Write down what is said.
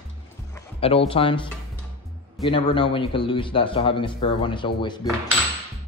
at all times. You never know when you can lose that, so having a spare one is always good.